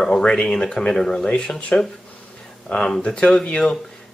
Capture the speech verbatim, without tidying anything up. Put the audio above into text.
Already in a committed relationship, um, the two of you